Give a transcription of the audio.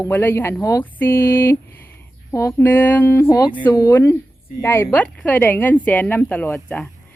หมดเลยอยู่หัน64 61 60ได้เบิดเคยได้เงินแสนนำตลอดจ้ะ